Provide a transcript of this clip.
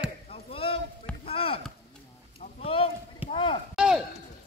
ເຂົ້າສູງ ໄປທີ່ທາງ ເຂົ້າສູງ ໄປທີ່ທາງ.